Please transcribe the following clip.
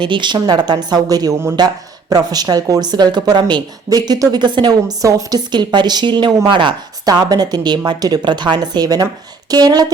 നിരീക്ഷണം നടത്താൻ സൗകര്യവുമുണ്ട്. പ്രൊഫഷണൽ കോഴ്സുകൾക്ക് പുറമെ വ്യക്തിത്വ വികസനവും സോഫ്റ്റ് സ്കിൽ പരിശീലനവുമാണ് സ്ഥാപനത്തിന്റെ മറ്റൊരു പ്രധാന സേവനം. കേരളത്തിൽ.